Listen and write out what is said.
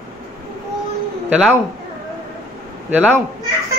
जलाऊं? जलाऊं?